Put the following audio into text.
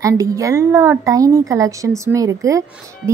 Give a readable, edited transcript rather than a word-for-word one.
And எல்லா tiny கலெக்ஷன்ஸுமே இருக்குது. இது.